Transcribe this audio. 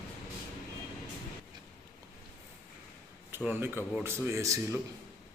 చూడండి, కబోర్డ్స్, ఏసీలు.